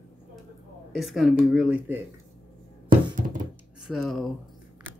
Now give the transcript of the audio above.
It's going to be really thick. So.